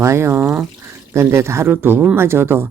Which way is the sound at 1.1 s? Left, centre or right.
Right.